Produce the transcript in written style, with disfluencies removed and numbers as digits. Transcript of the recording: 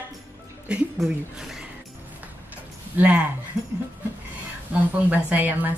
Guyu. Lah, mumpung mbah saya masih.